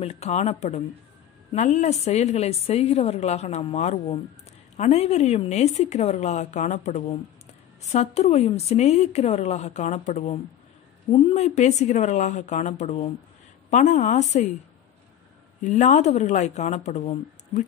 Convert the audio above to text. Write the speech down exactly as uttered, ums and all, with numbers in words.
காணப்படும். நல்ல செயல்களை செய்கிறவர்களாக நாம் மாறுவோம். அனைவரையும் நேசிக்கிறவர்களாக காணப்படுவோம். சத்துருவையும் சிநேகிக்கிறவர்களாக காணப்படுவோம். உண்மை பேசுகிறவர்களாக காணப்படுவோம். பண ஆசை இல்லாதவர்களாய் காணப்படுவோம்.